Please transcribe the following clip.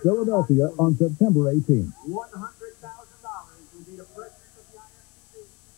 Philadelphia on September 18th. $100,000 will be the president of the IFBB.